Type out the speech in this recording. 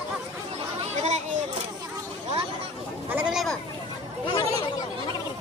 এইফালে এই কৰিব লাগিব।